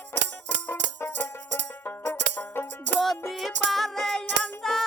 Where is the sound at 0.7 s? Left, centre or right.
Left.